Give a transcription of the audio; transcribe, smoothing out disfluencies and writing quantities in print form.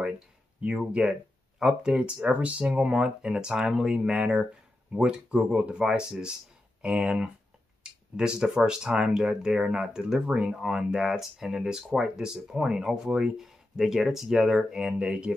You get updates every single month in a timely manner with Google devices, and this is the first time that they are not delivering on that, and it is quite disappointing. Hopefully they get it together and they give